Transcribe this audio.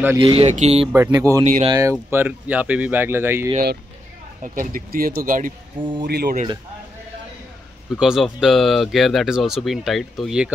फिलहाल यही है कि बैठने को हो नहीं रहा है ऊपर, यहाँ पे भी बैग लगाई है और अगर दिखती है तो गाड़ी पूरी लोडेड है because of the gear that is also been tight. तो ये।